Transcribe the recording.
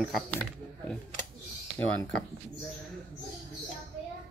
Cup nih. Ini one cup.